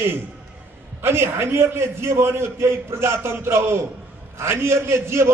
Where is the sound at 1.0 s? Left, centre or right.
Right.